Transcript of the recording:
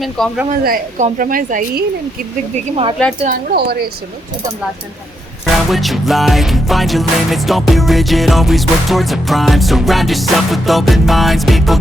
నేను కాంప్రమైజ్ అయ్యి నేను కిందికి దిగి మాట్లాడుతున్నాను కూడా ఓవర్ చేస్తుండు. చూద్దాం last time. Out what you like and find your limits. Don't be rigid, always work towards a prime. Surround yourself with open minds, people.